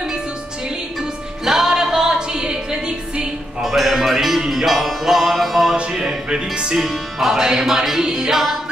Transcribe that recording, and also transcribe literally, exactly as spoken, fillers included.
Missus celitus, clara facie quae dixi. Ave Maria, clara facie quae dixi. Ave Maria.